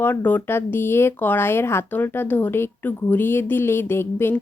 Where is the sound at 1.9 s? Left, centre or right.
Left.